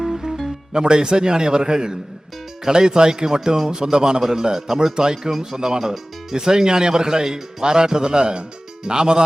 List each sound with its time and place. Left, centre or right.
0.0 s music: centre
0.7 s speech: right